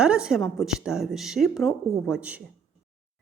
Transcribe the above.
Зараз я вам почитаю вірші про овочі.